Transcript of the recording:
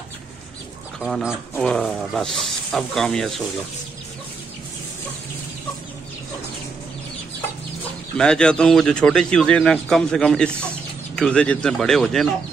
खाना वाह, बस अब काम यस हो गया। मैं चाहता हूँ वो जो छोटे चूज़े ना, कम से कम इस चूज़े जितने बड़े हो जाए ना।